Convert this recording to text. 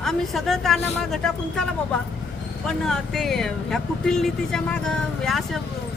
आम्ही सगळं कानामागं टाकून चला बाबा, पण ते ह्या कुटील नीतीच्या मागं ह्या अशा.